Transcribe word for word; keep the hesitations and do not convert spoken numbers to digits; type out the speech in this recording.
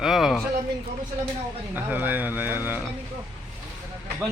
Oo. Yung salamin ko, may salamin ako kanina. Asan na yun? Ayun na. Salamin ko.